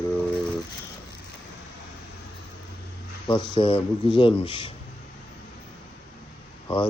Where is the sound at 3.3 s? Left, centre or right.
Centre.